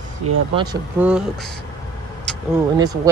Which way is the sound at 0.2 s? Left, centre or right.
Right.